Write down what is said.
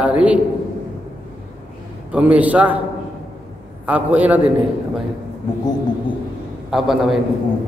Dari pemisah Al-Quinat ini apa ya? Buku. Apa namanya ini?